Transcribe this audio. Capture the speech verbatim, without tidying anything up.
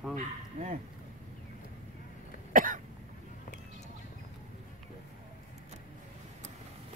Nih.